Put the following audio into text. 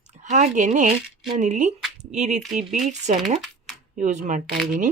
ಹಾಗೆಯೇ ನಾನಿಲ್ಲಿ ಈ ರೀತಿ ಬೀಡ್ಸನ್ನು ಯೂಸ್ ಮಾಡ್ತಾಯಿದ್ದೀನಿ.